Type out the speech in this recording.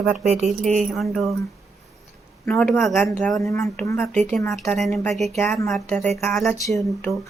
ಬರಬೇಡಿ. ಇಲ್ಲಿ ಒಂದು ನೋಡುವಾಗ ಅಂದರೆ ಅವರು ನಿಮ್ಮನ್ನು ತುಂಬ ಪ್ರೀತಿ ಮಾಡ್ತಾರೆ, ನಿಮ್ಮ ಬಗ್ಗೆ ಕೇರ್ ಮಾಡ್ತಾರೆ, ಕಾಳಜಿ ಉಂಟು.